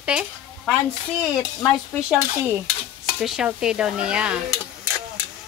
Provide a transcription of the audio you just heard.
Te? Pansit, my specialty. Specialty daw niya.